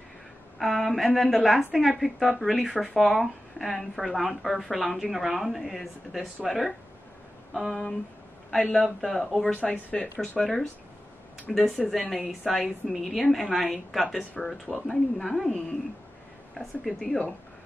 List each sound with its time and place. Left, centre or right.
0.6 s a woman's voice: centre
10.1 s a woman's voice: centre